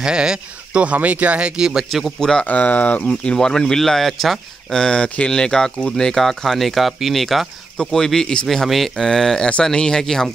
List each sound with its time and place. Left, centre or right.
0.0 s speech: centre
1.6 s a man's voice: centre
2.1 s speech: centre
2.4 s speech: left
3.1 s speech: centre